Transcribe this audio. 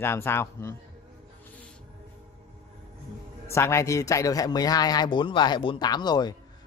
Làm sao? Sạc này thì chạy được hệ 12, 24 và hệ 48 rồi.